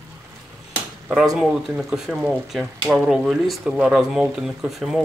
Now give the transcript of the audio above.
Размолотый на кофемолке лавровый лист, размолотый на кофемолке.